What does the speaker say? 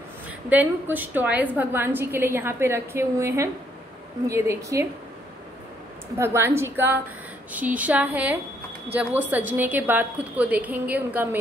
Then कुछ toys भगवान जी के लिए यहाँ पे रखे हुए हैं। ये देखिए भगवान जी का शीशा है, जब वो सजने के बाद खुद को देखेंगे उनका।